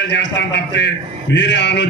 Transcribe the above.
చేస్తాను తప్పితే వేరే ఆలోచన.